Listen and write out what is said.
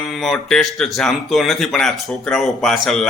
Test જામતો નથી, પણ આ છોકરાઓ પાછળ.